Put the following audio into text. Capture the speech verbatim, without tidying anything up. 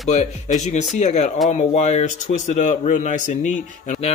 But as you can see, I got all my wires twisted up real nice and neat. And now